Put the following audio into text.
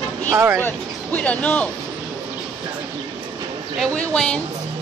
All right. But we don't know. And we went.